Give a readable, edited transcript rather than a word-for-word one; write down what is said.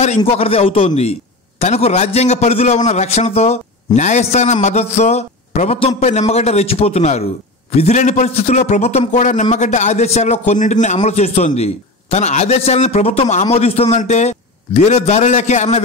ఇంకొకరిది అవుతోంది. తనకు రాజ్యాంగ పరిధిలో ఉన్న రక్షణతో, న్యాయస్థాన మద్దతుతో ప్రభుత్వంపై నిమ్మగడ్డ రెచ్చిపోతున్నారు. విధిలేని పరిస్థితుల్లో ప్రభుత్వం కూడా నిమ్మగడ్డ ఆదేశాల్లో కొన్నింటిని అమలు చేస్తోంది. తన ఆదేశాలను ప్రభుత్వం ఆమోదిస్తుందంటే వేరే దారి లేకే అన్న.